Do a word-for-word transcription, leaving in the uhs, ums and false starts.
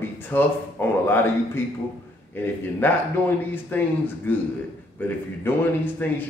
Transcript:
Be tough on a lot of you people. And if you're not doing these things, good. But if you're doing these things,